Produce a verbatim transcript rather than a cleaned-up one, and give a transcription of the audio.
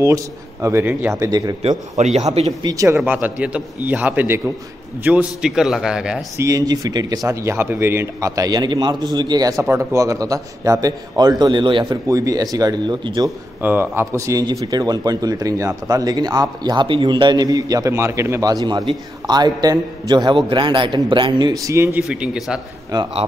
Sports variant यहाँ पे देख सकते हो। और यहाँ पे जब पीछे अगर बात आती है तो यहाँ पे देखो जो स्टिकर लगाया गया है C N G fitted के साथ यहाँ पे वेरिएंट आता है। यानी कि मारुति सुजुकी एक ऐसा प्रोडक्ट हुआ करता था, यहाँ पे ऑल्टो ले लो या फिर कोई भी ऐसी गाड़ी ले लो कि जो आपको C N G fitted one point two litre engine आता था। लेकिन आप यहाँ पे ह्युंडई ने भी यहाँ पे मार्केट में बाजी मार दी। आई टेन जो है वो Grand i ten brand new C N G fitting के साथ आप।